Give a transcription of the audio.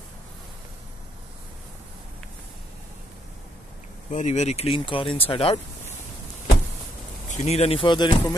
Very, very clean car inside out. If you need any further information,